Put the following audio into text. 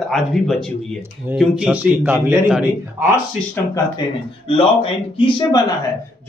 आज भी बची हुई है, क्योंकि इसे इंजीनियरिंग में आर्च सिस्टम कहते हैं, लॉक एंड की से बना है।